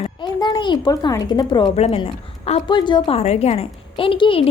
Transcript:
എന്താണ് ഇപ്പോൾ കാണിക്കുന്ന പ്രോബ്ലം എന്ന്. അപ്പോൾ ജോ പറയുകയാണ്, എനിക്ക് ഈ